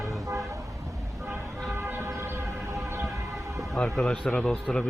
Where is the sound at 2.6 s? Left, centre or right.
Right.